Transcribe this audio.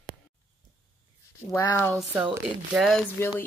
Wow, so it does really